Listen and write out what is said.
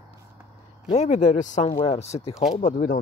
Maybe there is somewhere City Hall, but we don't